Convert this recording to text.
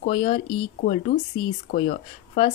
Square equal to c square. First.